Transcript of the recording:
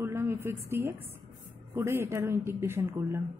করলাম F x dx করে এটারও ইন্টিগ্রেশন করলাম।